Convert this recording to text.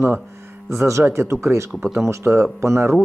Зажать эту крышку, потому что по наружу.